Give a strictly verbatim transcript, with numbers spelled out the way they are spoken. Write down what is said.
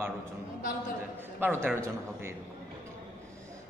বারো জন, বারো তেরো জন হবে এরকম।